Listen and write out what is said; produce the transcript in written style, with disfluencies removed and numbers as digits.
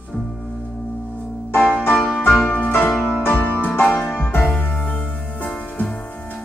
(no speech)